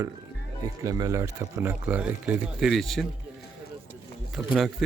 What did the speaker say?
Eklemeler, tapınaklar ekledikleri için tapınak.